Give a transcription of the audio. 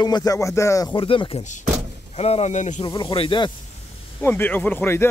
سومه تاع وحده خرده ما كانش. حنا رانا نشرو في الخريدات ونبيعوا في الخريدات.